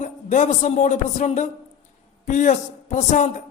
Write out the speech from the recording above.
Devaswom board president PS Prashant.